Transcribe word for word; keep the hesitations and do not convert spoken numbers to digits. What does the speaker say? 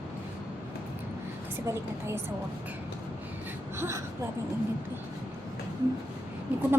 Kasi balik na tayo sa work. Ha, grabe ang init eh. Hmm. Hindi ko na.